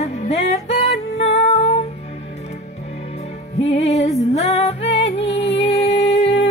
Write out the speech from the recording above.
I've ever known is loving you.